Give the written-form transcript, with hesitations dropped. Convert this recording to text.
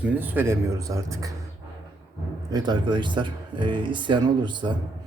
İsmini söylemiyoruz artık. Evet arkadaşlar, isteyen olursa.